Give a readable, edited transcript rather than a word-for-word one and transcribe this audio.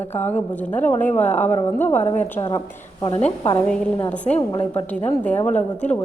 காகபுஜண்டர் உடனே அவரை வந்து வரவேற்றாராம். உடனே பறவைகளின் அரசே, உங்களை பற்றி தான் தேவலோகத்தில்.